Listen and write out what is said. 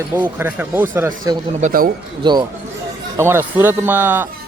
બહુ ખરેખર બહુ સરસ છે. હું તમને બતાવું, જો અમારા સુરતમાં.